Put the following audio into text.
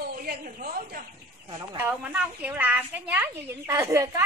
Dân thành phố cho. Đường mà nó không chịu làm cái nhớ như dựng từ có.